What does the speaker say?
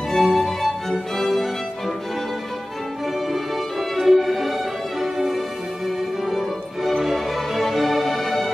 (no speech)